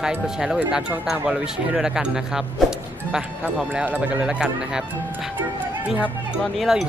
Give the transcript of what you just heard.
กดแชร์แล้วกดติดตามช่องตามวรวิชให้ด้วยละกันนะครับ ไปถ้าพร้อมแล้วเราไปกันเลยละกันนะครับ นี่ครับตอนนี้เราอยู่